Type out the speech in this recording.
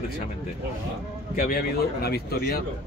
Precisamente, que había habido una victoria.